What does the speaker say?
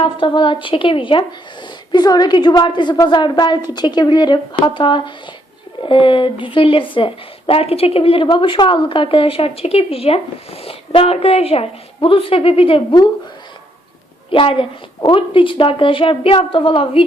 Hafta falan çekemeyeceğim. Bir sonraki cumartesi pazar belki çekebilirim. Hata düzelirse belki çekebilirim ama şu anlık arkadaşlar çekemeyeceğim. Ve arkadaşlar bunun sebebi de bu. Yani onun için arkadaşlar bir hafta falan video